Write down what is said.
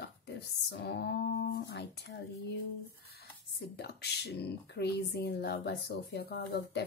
Seductive song, I tell you. Seduction, Crazy in Love by Sofia Karberg.